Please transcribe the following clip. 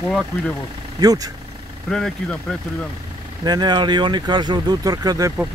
Polako ide voda. Juče? Pre neki dan, pre 3 dana. Ne, ali oni kažu od utorka da je po